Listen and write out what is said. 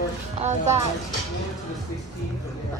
That.